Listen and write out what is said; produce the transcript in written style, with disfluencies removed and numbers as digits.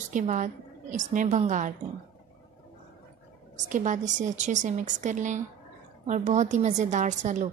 उसके बाद इसमें भंगार दें। उसके बाद इसे अच्छे से मिक्स कर लें और बहुत ही मज़ेदार सा।